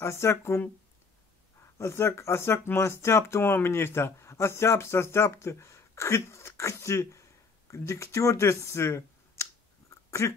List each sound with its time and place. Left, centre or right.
0.0 s speech: left
1.8 s speech: left
7.7 s a sound: left